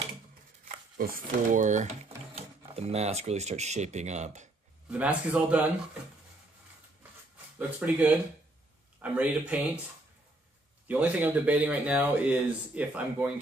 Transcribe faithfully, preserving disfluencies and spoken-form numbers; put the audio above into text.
before the mask really starts shaping up. The mask is all done. Looks pretty good. I'm ready to paint. The only thing I'm debating right now is if I'm going